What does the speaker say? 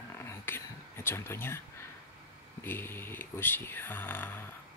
Mungkin ya, contohnya di usia.